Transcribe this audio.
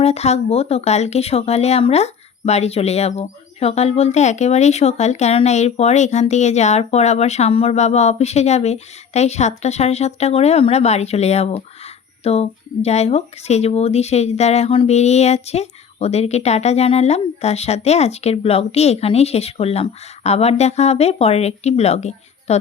আমরা থাকবো। তো কালকে সকালে আমরা বাড়ি চলে যাব। সকাল বলতে একেবারেই সকাল, কেননা এরপর এখান থেকে যাওয়ার পর আবার সাম্যর বাবা অফিসে যাবে, তাই 7টা 7:30 করে আমরা বাড়ি চলে যাব। তো যাই হোক, সেজ বৌদি সেজদারা এখন বেরিয়ে যাচ্ছে, ওদেরকে টাটা জানালাম। তার সাথে আজকের ব্লগটি এখানেই শেষ করলাম। আবার দেখা হবে পরের একটি ব্লগে।